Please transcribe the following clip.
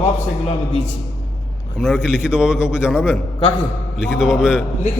সেগুলো আমি দিয়েছি। আপনারা কি লিখিতভাবে কাউকে জানাবেন? কাকে? লিখিতভাবে।